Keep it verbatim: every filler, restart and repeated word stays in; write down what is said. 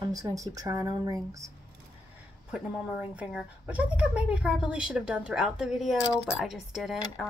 I'm just gonna keep trying on rings, putting them on my ring finger, which I think I maybe probably should have done throughout the video, but I just didn't.